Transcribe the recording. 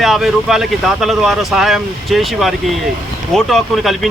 50 రూపాయలకి దాతల ద్వారా సహాయం చేసి వారికి ఓటు హక్కును కల్పించారు.